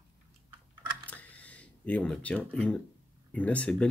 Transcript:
Et on obtient une assez belle